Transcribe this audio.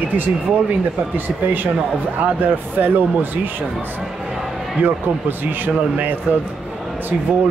It is involving the participation of other fellow musicians, your compositional method. It's involved.